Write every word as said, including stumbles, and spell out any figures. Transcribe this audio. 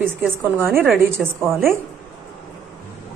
పిసికేసుకొని కానీ రెడీ చేసుకోవాలి.